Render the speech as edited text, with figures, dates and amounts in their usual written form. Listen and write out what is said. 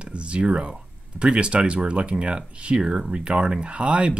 0. The previous studies we're looking at here regarding high